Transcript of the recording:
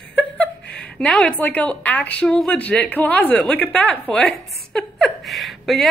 Now it's like an actual legit closet. Look at that, Fweds. But yeah,